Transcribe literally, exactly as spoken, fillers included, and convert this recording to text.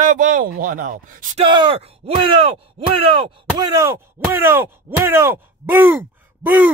On one off. Star, widow, widow, widow, widow, widow, boom, boom.